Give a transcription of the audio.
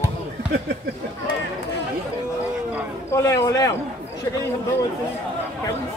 Ô, Léo, chega aí, Randão, aqui. Pega um.